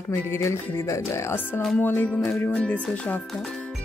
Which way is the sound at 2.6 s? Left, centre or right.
Left.